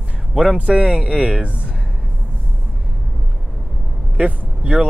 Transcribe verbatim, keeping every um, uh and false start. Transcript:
What I'm saying is, if your